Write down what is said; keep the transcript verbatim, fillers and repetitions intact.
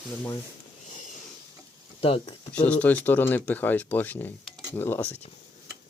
Нормально. Так, тепер Все з тої сторони пихаєш поршня, і вилазить.